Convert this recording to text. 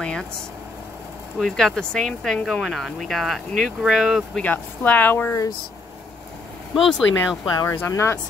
Plants. We've got the same thing going on. We got new growth, we got flowers, mostly male flowers. I'm not